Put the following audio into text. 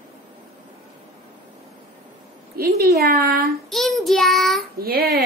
India. India. Yes.